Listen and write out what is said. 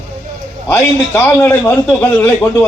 5 கால்நடை மருத்துவக் கல்லூரிகளை கொண்டு.